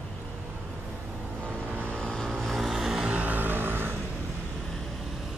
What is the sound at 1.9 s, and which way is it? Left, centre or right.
Vehicle, centre.